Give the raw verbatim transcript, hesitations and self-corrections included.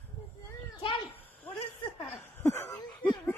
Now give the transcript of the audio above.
Teddy! What is that?